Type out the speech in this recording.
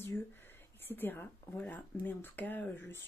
Yeux, etc. Voilà, mais en tout cas, je suis